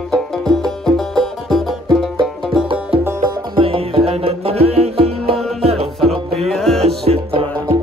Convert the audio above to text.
طيب أنا تلاقي ربي يا الدعاء.